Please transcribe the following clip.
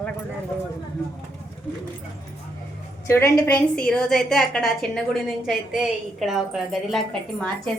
చూడండి ఫ్రెండ్స్, ఈరోజు అయితే అక్కడ చిన్న గుడి నుంచి అయితే ఇక్కడ ఒక గదిలా కట్టి మార్చేసారు.